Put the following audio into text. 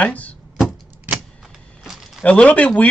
A little bit weird.